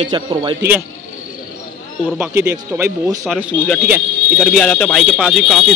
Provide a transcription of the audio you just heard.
Check करो भाई, ठीक है। और बाकी देख सकते हो भाई बहुत सारे शूज़ है, ठीक है। इधर भी आ जाते हैं भाई के पास भी काफ़ी।